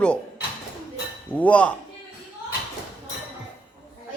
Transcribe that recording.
우와.